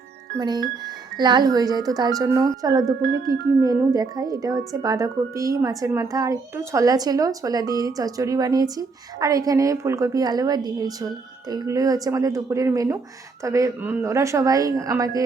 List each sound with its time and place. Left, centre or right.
0.3 s a woman's voice: centre